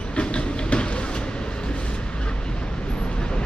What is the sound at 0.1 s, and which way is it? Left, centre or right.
Train, left.